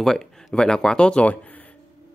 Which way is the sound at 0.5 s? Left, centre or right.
Centre.